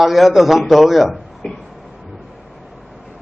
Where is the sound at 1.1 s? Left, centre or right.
Centre.